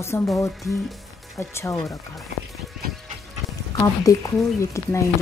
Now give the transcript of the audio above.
मौसम बहुत ही अच्छा हो रखा है। आप देखो ये कितना।